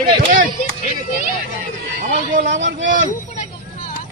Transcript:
আমার গোল, আমার গোল।